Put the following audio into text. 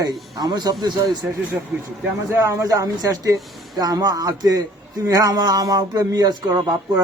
আমার সবচেয়ে শ্রেষ্ঠ সব কিছু। আমার আমি শ্রেষ্ঠ, তা আমার হাতে তুমি আমার উপরে মিয়াজ করো, বাপ করো।